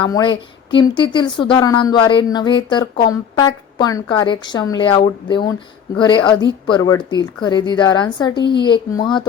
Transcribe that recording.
त्यामुळे किमतीतील सुधारणांद्वारे नव्हे तर कॉम्पॅक्ट पण कार्यक्षम लेआउट देऊन घरे अधिक परवडतील. खरेदीदारांसाठी ही एक महत्त्व.